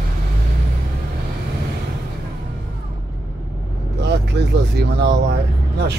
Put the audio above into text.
Dakle, izlazimo na ovaj naš